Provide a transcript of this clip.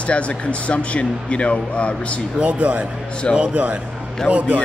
As a consumption, you know, receiver. Well done. So well done. That would be